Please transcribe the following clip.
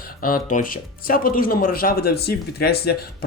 Тощо. Ця потужна мережа видавців підкреслює.